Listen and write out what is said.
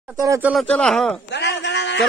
ଚଲ, ଚଲ, ଚଲ, ହଁ।